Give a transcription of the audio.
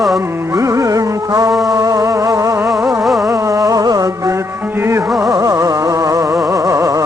mümtaz cihan.